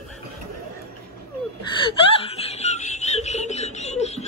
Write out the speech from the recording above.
(no speech)